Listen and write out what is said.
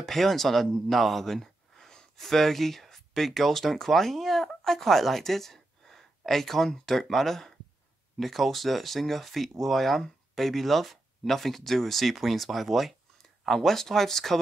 Appearance on another album. Fergie, Big Girls Don't Cry, yeah, I quite liked it. Akon, Don't Matter. Nicole Scherzinger, Feet Where I Am, Baby Love, nothing to do with Supremes, by the way. And Westlife's cover.